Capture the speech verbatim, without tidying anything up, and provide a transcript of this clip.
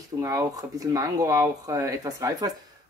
Richtung auch, ein bisschen Mango auch, äh, etwas Reiferes.